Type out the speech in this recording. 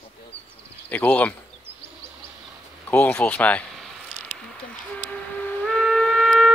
Ik hoor hem. Ik hoor hem volgens mij.